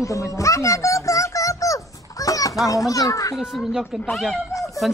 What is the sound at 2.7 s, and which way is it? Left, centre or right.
Speech, left.